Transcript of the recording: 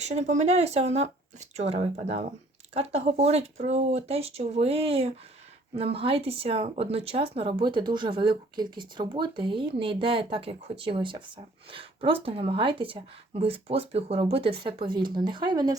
Якщо не помиляюся, вона вчора випадала. Карта говорить про те, що ви намагаєтеся одночасно робити дуже велику кількість роботи і не йде так, як хотілося все. Просто намагайтеся без поспіху робити все повільно. Нехай ви не